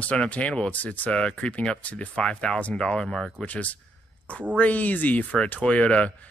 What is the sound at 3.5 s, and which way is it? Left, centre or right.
Speech, left.